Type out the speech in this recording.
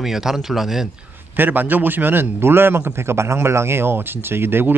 타란툴라는 배를 만져보시면은 놀랄 만큼 배가 말랑말랑해요. 진짜 이게 내구력.